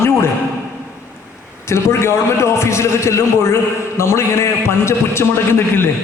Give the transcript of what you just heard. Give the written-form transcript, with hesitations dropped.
അറിഞ്ഞുകൂടെ? ചിലപ്പോൾ ഗവൺമെൻറ് ഓഫീസിലൊക്കെ ചെല്ലുമ്പോൾ നമ്മളിങ്ങനെ പഞ്ചപുച്ഛമടക്കി നിൽക്കില്ലേ?